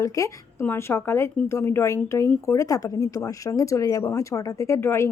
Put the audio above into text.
কালকে তোমার সকালে কিন্তু আমি ড্রয়িং ট্রয়িং করে তারপরে আমি তোমার সঙ্গে চলে যাবো। আমার 6টা থেকে ড্রয়িং।